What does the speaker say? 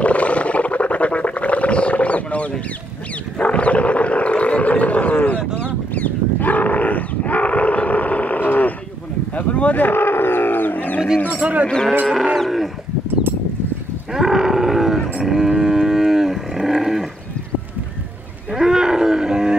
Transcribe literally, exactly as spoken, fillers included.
बनाओ दे। है प्रमोद, मुझे तो सर है तू।